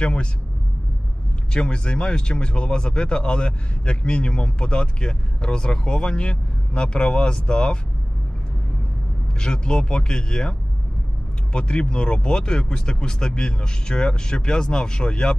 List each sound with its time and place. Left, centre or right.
0.0 s speech: left
1.5 s speech: left
9.4 s speech: left
11.5 s speech: left